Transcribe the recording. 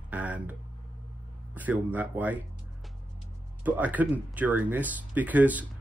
and film that way. But I couldn't during this because